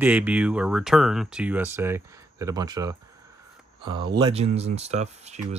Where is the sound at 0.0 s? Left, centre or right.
Centre.